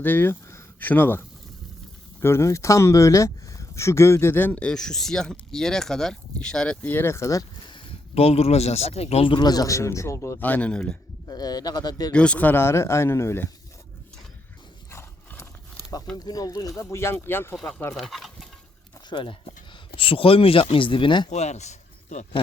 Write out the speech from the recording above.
Değiyor. Şuna bak. Gördünüz mü? Tam böyle şu gövdeden şu siyah yere kadar, işaretli yere kadar doldurulacağız. Zaten göz biliyor Doldurulacak şimdi. ölçü olduğu. Aynen öyle. Ne kadar derin Göz olduğunu. kararı aynen öyle. Bak mümkün olduğunca da bu yan topraklardan şöyle Su koymayacak mıyız dibine? koyarız. Dur.